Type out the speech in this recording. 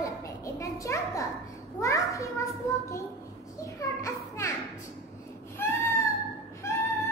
Elephant in the jungle. While he was walking, he heard a sound. Help! Help!